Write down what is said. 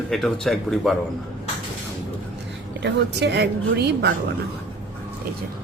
এটা হচ্ছে 1 ভরি 12 আনা। এটা হচ্ছে 1 ভরি 12 আনা, এই যে।